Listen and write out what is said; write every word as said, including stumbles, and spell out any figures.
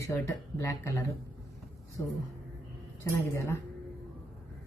Shirt black colour. So ಚೆನ್ನಾಗಿದೆ ಅಲ್ಲ?